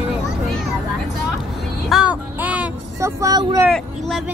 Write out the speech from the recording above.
Oh, and so far we're 11.